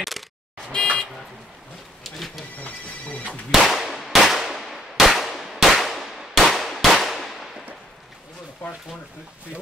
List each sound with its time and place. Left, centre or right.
0.7 s buzzer: left
2.0 s speech: centre
3.5 s clang: centre
8.6 s speech: left